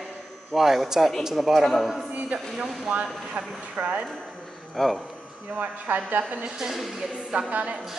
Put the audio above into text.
Why? What's up? What's in the bottom of them? Because you don't want heavy tread. Oh. You don't want tread definition because you get stuck on it and